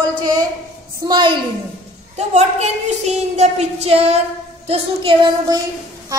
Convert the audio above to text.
છે સ્માઇલીનું. તો what can you see in the picture? તો શું કહેવાનું ભાઈ?